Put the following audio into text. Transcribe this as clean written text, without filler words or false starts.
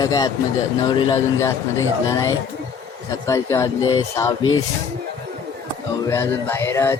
काय आतमध्ये नवरीला अजून काय आतमध्ये घेतला नाही. सकाळचे वाजले 6:20. नवरी अजून बाहेरच.